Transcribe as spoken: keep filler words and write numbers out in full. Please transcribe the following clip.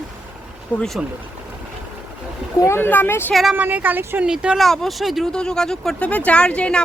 খুবই সুন্দর। কম দামে সেরা মানের কালেকশন নিতে হলে অবশ্যই দ্রুত যোগাযোগ করতে হবে, যার যে।